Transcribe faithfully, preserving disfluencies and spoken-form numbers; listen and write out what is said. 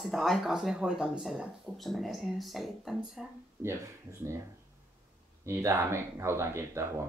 Sitä aikaa sille hoitamiselle, kun se menee siihen selittämiseen. Jep, just niin. Niin, tähän me halutaan kiinnittää huomioon.